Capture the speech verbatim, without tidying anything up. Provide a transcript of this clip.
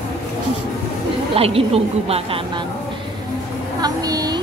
Lagi nunggu makanan. Ami.